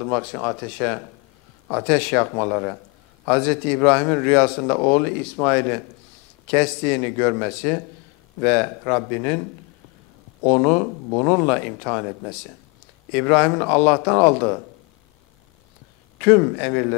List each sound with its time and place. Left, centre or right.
0.0 s speech: centre
10.4 s speech: centre
16.2 s speech: centre